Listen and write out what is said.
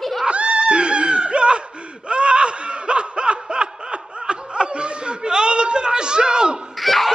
Oh, look at that shell!